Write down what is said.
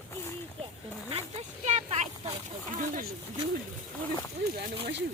আর 10টা পাই।